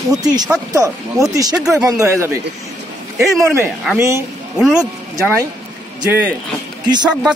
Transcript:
অতি সত্বর অতি শীঘ্রই বন্ধ হয়ে যাবে। এই মর্মে আমি অনুরোধ জানাই যে কৃষক।